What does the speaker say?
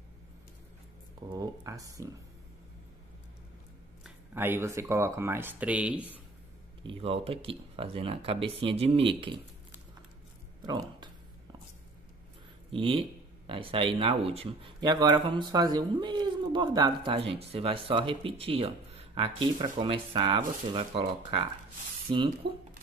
Ficou assim. Aí você coloca mais 3 e volta aqui, fazendo a cabecinha de Mickey. Pronto. E vai sair na última. E agora vamos fazer o mesmo bordado, tá, gente? Você vai só repetir, ó. Aqui, pra começar, você vai colocar 5.